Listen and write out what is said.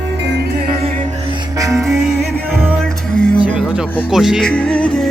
지금 살짝 벚꽃이.